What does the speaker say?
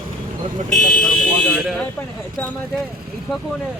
परत मटेरियल टाकू. नाही, पण ह्याच्यामध्ये इथं कोण आहे?